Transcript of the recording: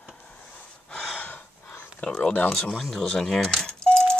Gotta roll down some windows in here.